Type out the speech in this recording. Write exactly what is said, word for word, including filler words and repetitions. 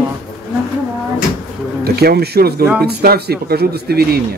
Так я вам еще раз говорю, представься и покажу удостоверение.